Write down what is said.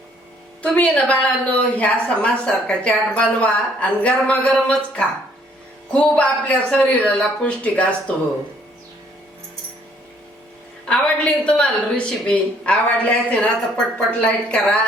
तुम्ही ना बाळांनो ह्या समाजसारखा चाट बनवा आणि गरमागरमच खा, खूप आपल्या शरीराला पौष्टिक असतो. आवडली ना तुम्हाला रेसिपी? आवडली असेल ना तर पटपट लाईक करा.